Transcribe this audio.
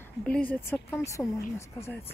Близится к концу, можно сказать.